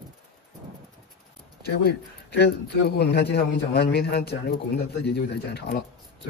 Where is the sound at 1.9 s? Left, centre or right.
Left.